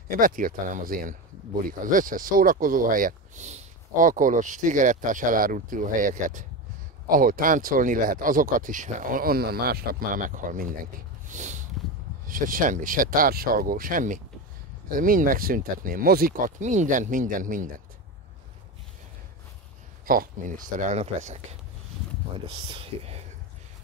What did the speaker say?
Én betiltanám az ilyen bulikat, az összes szórakozó helyet, alkoholos, cigarettás eláruló helyeket, ahol táncolni lehet, azokat is, onnan másnap már meghal mindenki. Se semmi, se társalgó, semmi. Mind megszüntetném. Mozikat, mindent, mindent, mindent. Ha miniszterelnök leszek. Majd ezt.